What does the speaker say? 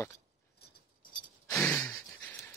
Bak.